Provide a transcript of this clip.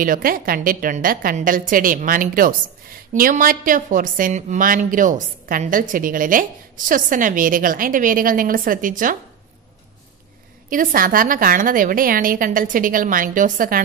ിലൊക്കെ കണ്ടിട്ടുണ്ട് കണ്ടൽ ചെടി, mangroves. Pneumatophores in mangroves, കണ്ടൽ ചെടികളിലെ ശ്വസന വേരുകൾ. അതിന്റെ വേരുകൾ നിങ്ങൾ ശ്രദ്ധിച്ചോ? ഇത് സാധാരണ കാണുന്നത് എവിടെയാണ് ഈ കണ്ടൽ ചെടികൾ, മാൻഗ്രോവ്സ്?